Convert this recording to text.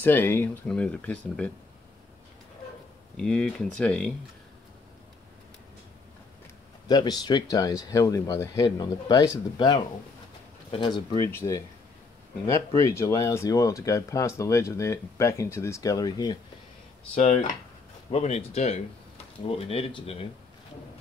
See, I'm just going to move the piston a bit. You can see that restrictor is held in by the head, and on the base of the barrel it has a bridge there. And that bridge allows the oil to go past the ledge of there back into this gallery here. So what we need to do, what we needed to do,